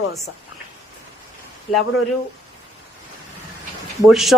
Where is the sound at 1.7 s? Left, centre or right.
Left.